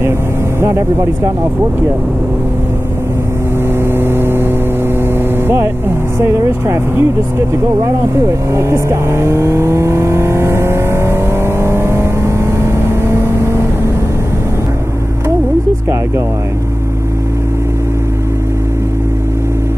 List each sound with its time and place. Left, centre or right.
0.6 s speech: right
3.8 s vehicle: right
6.1 s speech: right
7.8 s vehicle: right